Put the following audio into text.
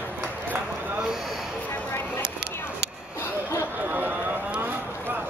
Got one of those?